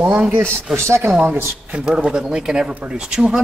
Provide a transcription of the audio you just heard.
Longest or second longest convertible that Lincoln ever produced.